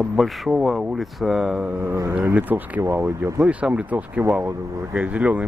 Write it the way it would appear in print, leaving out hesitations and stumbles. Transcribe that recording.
От Большого улица Литовский вал идет. Ну и сам Литовский вал, вот такой зеленый.